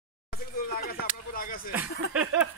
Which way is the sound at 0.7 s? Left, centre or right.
Left.